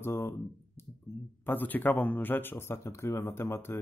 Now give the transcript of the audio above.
Bardzo ciekawą rzecz ostatnio odkryłem na temat